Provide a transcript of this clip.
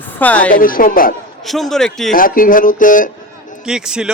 আগামী সোমবার সুন্দর একটি একই ভেন্যুতে কিক ছিল।